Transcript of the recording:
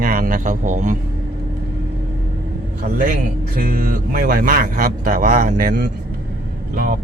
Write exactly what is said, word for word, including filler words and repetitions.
งานนะครับผม คันเร่งคือไม่ไวมากครับ แต่ว่าเน้น รอบ